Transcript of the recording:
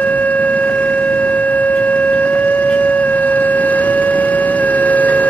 (no speech)